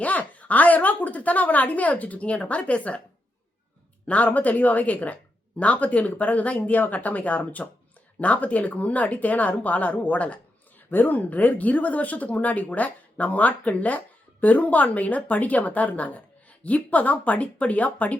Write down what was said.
1000 ரூபாய் கொடுத்துட்டு தானே அவனை அடிமையா வச்சுட்டு இருக்கீங்கன்ற மாதிரி பேசுறாரு. நான் ரொம்ப தெளிவாவே கேட்கிறேன். 47க்கு பிறகுதான் இந்தியாவை கட்டமைக்க ஆரம்பிச்சோம். 47க்கு முன்னாடி தேனாரும் பாலாரும் ஓடலை. வெறும் 20 வருஷத்துக்கு முன்னாடி கூட நம்ம ஆட்கள்ல பெரும்பான்மையினர் படிக்காம தான் இருந்தாங்க. இப்பதான் படிப்படியா.